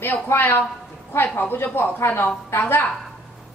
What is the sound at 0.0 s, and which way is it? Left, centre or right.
A woman's voice, left.